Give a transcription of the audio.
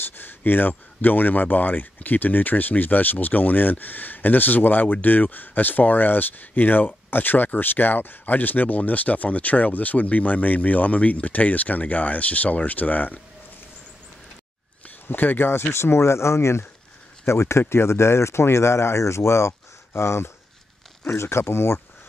You know, going in my body and keep the nutrients from these vegetables going in. And this is what I would do as far as, you know, a trekker scout. I just nibble on this stuff on the trail, but this wouldn't be my main meal. I'm a meat and potatoes kind of guy. That's just all there is to that. Okay, guys, here's some more of that onion that we picked the other day. There's plenty of that out here as well. There's a couple more.